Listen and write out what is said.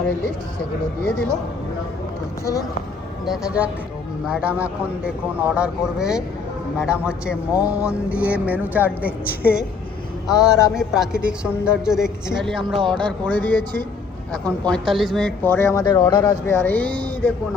List সেগুলো দিয়ে দিল। তো চলুন দেখা যাক। তো ম্যাডাম এখন দেখুন অর্ডার করবে। ম্যাডাম হচ্ছে মন দিয়ে মেনু চার্ট দেখছে, আর আমি প্রাকৃতিক সৌন্দর্য দেখছি। ফাইনালি আমরা অর্ডার করে দিয়েছি, এখন 45 মিনিট পরে আমাদের অর্ডার আসবে। আর এই দেখুন।